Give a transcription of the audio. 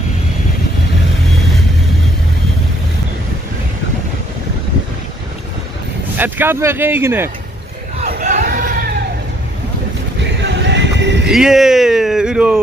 Het gaat weer regenen. Yeah, Udo.